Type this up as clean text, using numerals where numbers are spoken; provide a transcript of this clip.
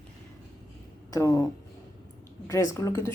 তো ড্রেসগুলো কিন্তু।